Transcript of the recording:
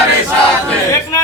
Eknath.